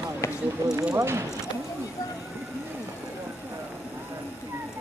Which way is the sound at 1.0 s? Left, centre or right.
Right.